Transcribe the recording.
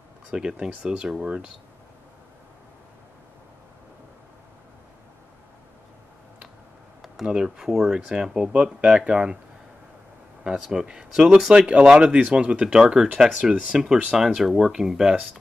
Looks like it thinks those are words. Another poor example, but back on not smoke. So it looks like a lot of these ones with the darker text or the simpler signs are working best.